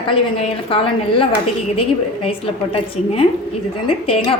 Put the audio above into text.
தக்காளி வெங்காயம் காளான் எல்லாம் வதக்கி கிதக்கி ரைஸில் போட்டாச்சுங்க. இது வந்து தேங்காய்.